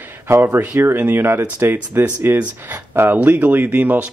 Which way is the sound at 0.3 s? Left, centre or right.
Right.